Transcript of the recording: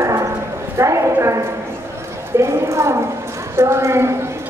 第5回全日本少年。